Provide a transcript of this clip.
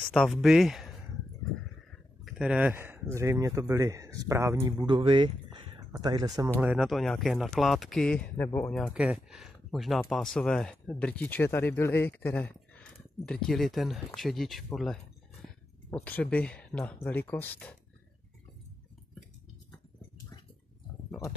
Stavby, které zřejmě to byly správní budovy a tadyhle se mohlo jednat o nějaké nakládky nebo o nějaké možná pásové drtiče tady byly, které drtily ten čedič podle potřeby na velikost. No a